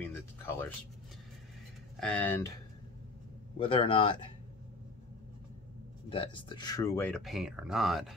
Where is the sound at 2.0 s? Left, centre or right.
Centre.